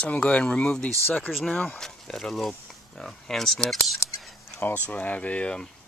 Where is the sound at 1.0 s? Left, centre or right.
Left.